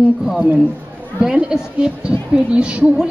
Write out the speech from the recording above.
Kommen. Denn es gibt für die Schule